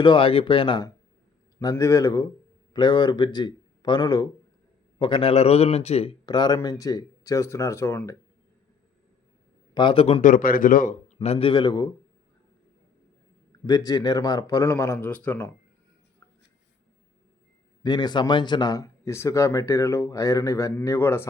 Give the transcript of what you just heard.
ఆగిపోయిన Nandivelugu flyover bridge పనులు ఒక నెల రోజుల నుంచి ప్రారంభించి చేస్తున్నారు చూడండి. పాత గుంటూరు పరిధిలో నందివెలుగు బ్రిడ్జి నిర్మాణ పనులు మనం చూస్తున్నాం. దీనికి సంబంధించిన ఇసుక, మెటీరియల్, ఐరన్ ఇవన్నీ కూడా.